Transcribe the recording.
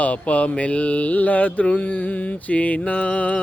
పాపమెల్ల దృంచిన.